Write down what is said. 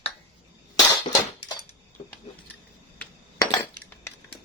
(no speech)